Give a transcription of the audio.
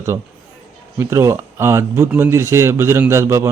હતો. મિત્રો, આ અદ્ભુત મંદિર છે બજરંગદાસ બાપા.